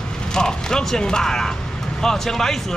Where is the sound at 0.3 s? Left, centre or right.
Centre.